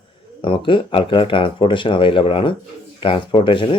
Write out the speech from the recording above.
നമുക്ക് ആൾക്കാരുടെ transportation available ആണ്. ട്രാൻസ്പോർട്ടേഷന്.